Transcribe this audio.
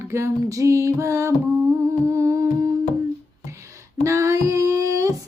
జీవము. నా.